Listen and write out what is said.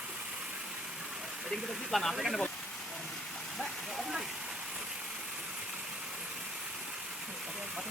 এটা কিন্তু পিছলা না, আপনি কেন বলেন?